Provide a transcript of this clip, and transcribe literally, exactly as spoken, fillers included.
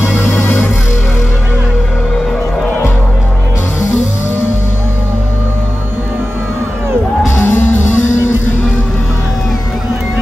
(no speech)